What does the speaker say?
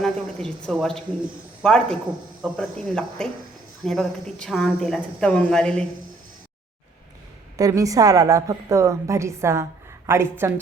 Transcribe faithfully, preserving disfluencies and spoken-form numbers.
ना तेवढी त्याची चव अशी वाढते, खूप अप्रतिम लागते. आणि हे बघा किती छान तेलाचं तवंग आलेलं आहे. तर मी साराला फक्त भाजीचा अडीच चमचा.